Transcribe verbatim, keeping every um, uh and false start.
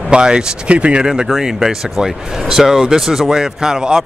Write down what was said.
By keeping it in the green, basically. So this is a way of kind of